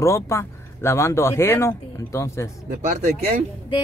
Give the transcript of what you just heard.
Ropa, lavando ajeno. Entonces. ¿De parte de quién?